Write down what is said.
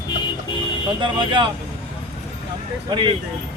సందర్భంగా మరి.